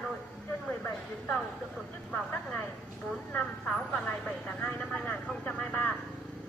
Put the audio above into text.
Nội trên 17 chuyến tàu được tổ chức vào các ngày 4, 5, 6 và ngày 7 tháng 2 năm 2023.